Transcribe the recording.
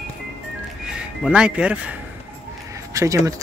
Bo najpierw przejdziemy tutaj.